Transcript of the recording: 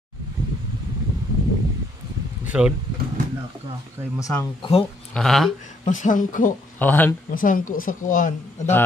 Sod? Naka kay masangko. Ha? Masangko. Awan? Masangko sa kuan.